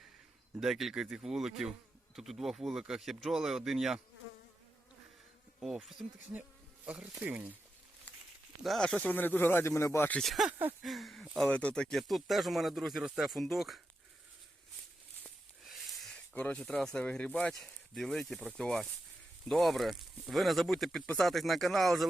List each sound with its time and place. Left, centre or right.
0.6 s speech: centre
5.5 s insect: centre
6.8 s speech: right
8.8 s speech: centre
9.0 s speech: left
10.2 s speech: centre
11.4 s speech: left
11.7 s speech: centre
11.9 s speech: centre
15.6 s a sound: centre
16.3 s speech: left
16.6 s speech: centre
17.9 s speech: centre